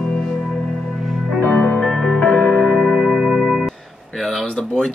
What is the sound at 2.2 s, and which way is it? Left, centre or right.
Music, left.